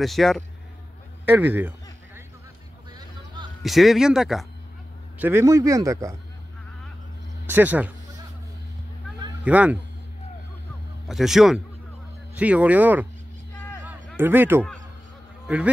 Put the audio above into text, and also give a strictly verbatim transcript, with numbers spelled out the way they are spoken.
Apreciar el video. Y se ve bien de acá. Se ve muy bien de acá. César. Iván. Atención. Sigue, goleador. El Beto. El Beto.